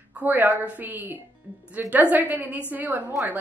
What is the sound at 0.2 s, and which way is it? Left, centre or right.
A woman's voice, right.